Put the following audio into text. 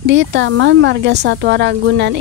Di Taman Margasatwa Ragunan